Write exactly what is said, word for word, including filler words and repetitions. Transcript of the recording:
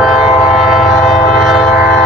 (no speech)